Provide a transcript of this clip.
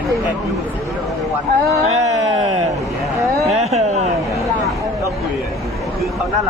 Can you 01 เออ เออ ก็คุยคือเขาน่า